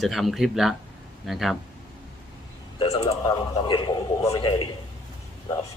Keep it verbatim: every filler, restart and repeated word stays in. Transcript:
จะทำคลิปแล้วนะครับ แต่สำหรับความความเห็นผมผมว่าไม่ใช่อดีตนะครับ